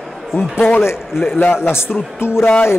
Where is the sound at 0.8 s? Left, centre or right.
Left.